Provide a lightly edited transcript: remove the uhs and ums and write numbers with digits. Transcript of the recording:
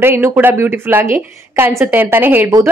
ಇನ್ನೂ ಕೂಡ ಬ್ಯೂಟಿಫುಲ್ ಆಗಿ ಕಾಣಿಸುತ್ತೆ ಅಂತಾನೆ ಹೇಳ್ಬೋದು.